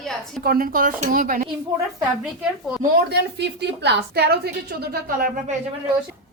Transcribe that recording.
আছে, কন্টেন্ট করার সময় পাই না। ইম্পোর্টেড ফ্যাব্রিকের মোর দেন 50 প্লাস, 13 থেকে 14টা কালার আপনারা পেয়ে যাবেন। রয়েছে।